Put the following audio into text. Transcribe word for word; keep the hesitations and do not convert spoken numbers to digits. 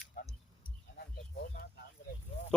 อันนั้นก็โทรมาถามก็ได้ตัว